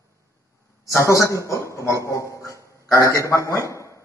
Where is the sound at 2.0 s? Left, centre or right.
Left.